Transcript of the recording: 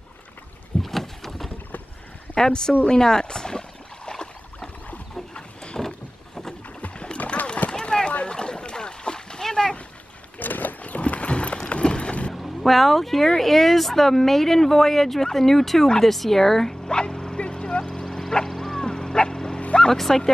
Absolutely not. Amber. Amber. Well, here is the maiden voyage with the new tube this year. Looks like they're